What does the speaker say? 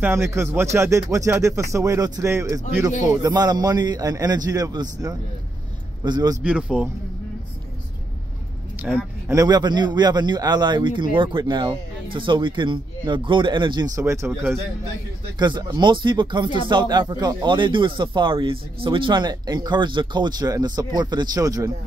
Family, because what y'all did for Soweto today is beautiful. The amount of money and energy that was, you know, was beautiful. And then we have a new ally we can work with now, so we can, you know, grow the energy in Soweto, because most people come to South Africa, all they do is safaris. So we're trying to encourage the culture and the support for the children.